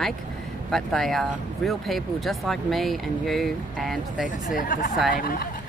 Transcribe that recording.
But they are real people just like me and you, and they deserve the same.